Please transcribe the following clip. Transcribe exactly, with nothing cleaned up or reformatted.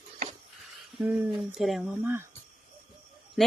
อืมแสดงว่ามา